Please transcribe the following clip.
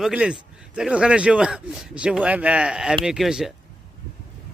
اجلس تجلس، خلينا نشوفوا امين كيفاش.